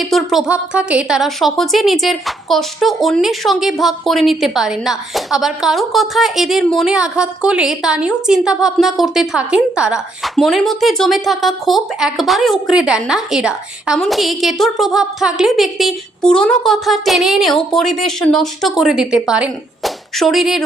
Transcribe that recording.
কেতুর প্রভাব থাকে তারা সহজে নিজের কষ্ট অন্যের সঙ্গে ভাগ করে নিতে পারেন না। আবার কারো কথা এদের মনে আঘাত করলে তা নিয়েও চিন্তা ভাবনা করতে থাকেন তারা। মনের মধ্যে জমে থাকা ক্ষোভ একবারে উকড়ে দেন না এরা। এমনকি কেতুর প্রভাব থাকলে ব্যক্তি পুরনো কথা টেনে এনেও পরিবেশ নষ্ট করে দিতে পারেন। শরীরে।